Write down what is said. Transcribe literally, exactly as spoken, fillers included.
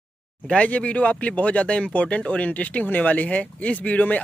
Guys ये video आपके लिए बहुत ज़्यादा इंपॉर्टेंट और इंटरेस्टिंग होने वाली है। इस वीडियो में।